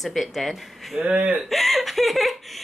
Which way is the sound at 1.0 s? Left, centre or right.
Right.